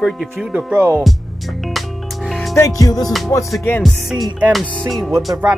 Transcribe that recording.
For your funeral. Thank you. This is once again CMC with the rap.